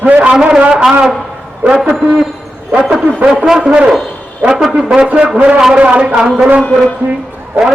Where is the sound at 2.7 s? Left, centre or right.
Right.